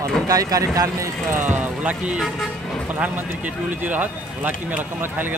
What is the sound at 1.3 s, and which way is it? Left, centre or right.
Speech, right.